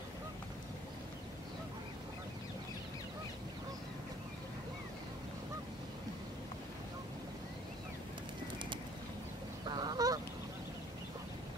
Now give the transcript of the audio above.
(no speech)